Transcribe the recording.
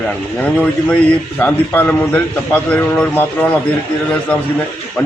ഞങ്ങൾ ചോദിക്കുന്നത് ഈ ശാന്തിപ്പാലം മുതൽ ചപ്പാത്ത് വരെയുള്ളവർ മാത്രമാണോ തീരദേശത്ത് താമസിക്കുന്നത്?